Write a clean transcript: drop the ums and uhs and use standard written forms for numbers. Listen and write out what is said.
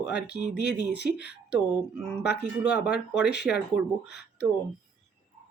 আর কি দিয়ে দিয়েছি। তো বাকিগুলো আবার পরে শেয়ার করব। তো।